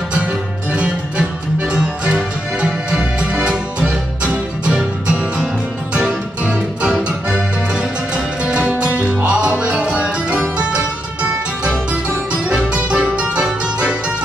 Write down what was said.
I will, man.